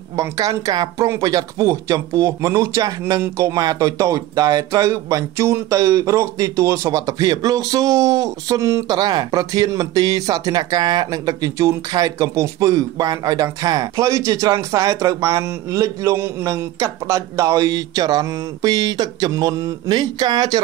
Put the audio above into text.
បង្កើនការប្រុងប្រយ័ត្នខ្ពស់ចំពោះមនុស្សចាស់និងកុមារតូចៗដែលត្រូវបញ្ជូនទៅរកទីទួលសុវត្ថិភាព។ លោកស៊ូសុនតារា ប្រធានមន្ទីរសាធារណការនិងដឹកជញ្ជូនខេត្តកំពង់ស្ពឺ បានឲ្យដឹងថា ផ្លូវជាច្រើនខ្សែត្រូវបានលិចលង់និងកាត់ផ្តាច់ដោយចរន្តពីទឹកជំនន់នេះ។ ការច